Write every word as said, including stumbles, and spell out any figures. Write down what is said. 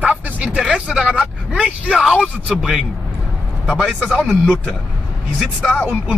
Ernsthaftes Interesse daran hat, mich nach Hause zu bringen. Dabei ist das auch eine Nutte. Die sitzt da und, und